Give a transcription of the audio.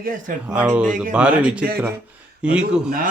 Set. ಹೌದು, ಭಾರಿ ವಿಚಿತ್ರ. ಈಗ.